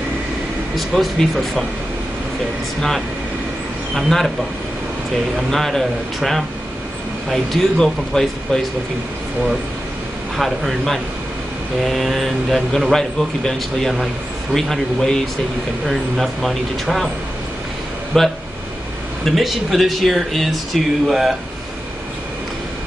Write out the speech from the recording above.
It's supposed to be for fun. Okay, it's not, I'm not a bum. Okay, I'm not a tramp. I do go from place to place looking for how to earn money. And I'm going to write a book eventually on like 300 ways that you can earn enough money to travel. But the mission for this year is to